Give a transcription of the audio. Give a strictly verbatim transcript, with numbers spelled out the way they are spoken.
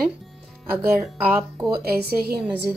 अगर आपको ऐसे ही मज़ेदार।